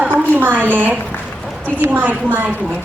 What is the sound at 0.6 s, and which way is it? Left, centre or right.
A woman's voice, right.